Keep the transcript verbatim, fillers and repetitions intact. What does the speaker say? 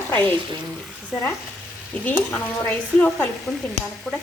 Fry అయిపోయింది చూసారా. ఇది మనం రైస్లో కలుపుకుని తినడానికి కూడా.